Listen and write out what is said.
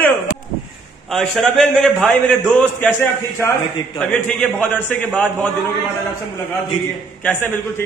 शराबेल मेरे भाई, मेरे दोस्त, कैसे हैं आप? ठीक ठाक? तबीयत ठीक है? बहुत अरसे के बाद, बहुत दिनों के बाद आज आपसे मुलाकात हुई है। कैसे हैं? बिल्कुल ठीक।